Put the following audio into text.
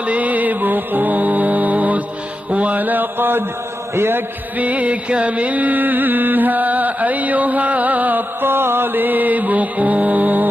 قوت، ولقد يكفيك منها أيها الطالب قوت.